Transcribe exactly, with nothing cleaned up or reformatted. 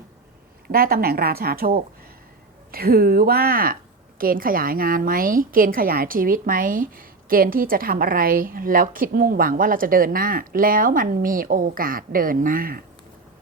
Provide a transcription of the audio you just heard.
ได้ตำแหน่งราชาโชค ถือว่าเกณฑ์ขยายงานไหม เกณฑ์ขยายชีวิตไหม เกณฑ์ที่จะทำอะไรแล้วคิดมุ่งหวังว่าเราจะเดินหน้า แล้วมันมีโอกาสเดินหน้า